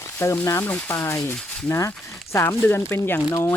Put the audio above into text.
เติมน้ำลงไปนะ3 เดือนเป็นอย่างน้อย